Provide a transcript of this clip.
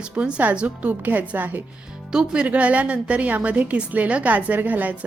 Spoon साजूक तूप घ्यायचं आहे. तूप विरघळल्यानंतर यामध्ये किसलेलं गाजर घालायचं.